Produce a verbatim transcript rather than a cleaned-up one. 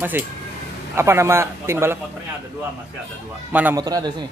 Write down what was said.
Masih? Apa nama tim balap? Motornya ada dua, masih ada dua. Mana motornya ada di sini?